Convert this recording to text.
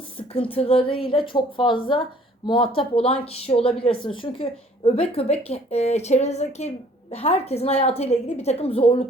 Sıkıntılarıyla çok fazla muhatap olan kişi olabilirsiniz. Çünkü öbek öbek çevrenizdeki herkesin hayatıyla ilgili bir takım zorluk.